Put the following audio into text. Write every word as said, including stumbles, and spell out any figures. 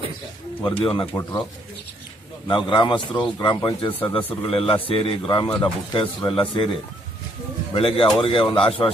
ವರದಿಯನ್ನು ಕೊಟ್ಟರು. ನಾವು ಗ್ರಾಮಸ್ಥರು, ಗ್ರಾಮ ಪಂಚಾಯತ್ ಸದಸ್ಯರುಗಳೆಲ್ಲ ಸೇರಿ, ಗ್ರಾಮದ ಮುಖ್ಯಸ್ಥರೆಲ್ಲ ಸೇರಿ ಬೆಳಗ್ಗೆ ಅವರಿಗೆ ಒಂದು ಆಶ್ವಾಸನೆ.